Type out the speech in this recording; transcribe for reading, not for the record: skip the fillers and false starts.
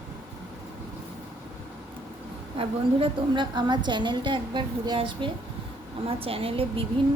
আর বন্ধুরা, তোমরা আমার চ্যানেলটা একবার ঘুরে আসবে। আমার চ্যানেলে বিভিন্ন